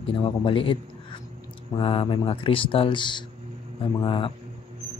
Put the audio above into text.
Ginawa ko maliit. May mga crystals, may mga.